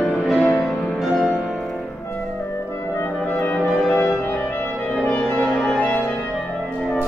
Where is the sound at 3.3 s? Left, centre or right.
Left.